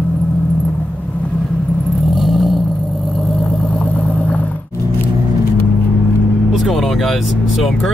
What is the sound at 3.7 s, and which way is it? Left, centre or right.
Vehicle, left.